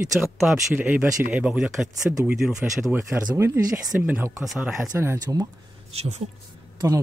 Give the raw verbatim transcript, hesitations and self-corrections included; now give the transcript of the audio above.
يتغطى بشي لعيبة شي لعيبة وكذا كتسد ويديروا فيها شي دويكار زوين، يجي أحسن من هكا صراحة. ها أنتم شوفوا.